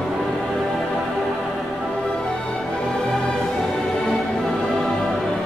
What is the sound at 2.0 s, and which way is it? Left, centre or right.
Music, centre.